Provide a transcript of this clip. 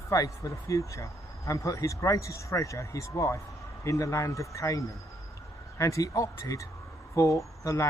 Faith for the future and put his greatest treasure, his wife, in the land of Canaan. And he opted for the land.